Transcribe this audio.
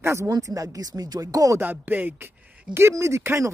That's one thing that gives me joy. God, I beg, give me the kind of